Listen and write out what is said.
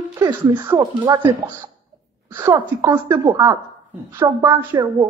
Case mi sort, mo láti sort the constable out. Ṣọgbà ṣe wo.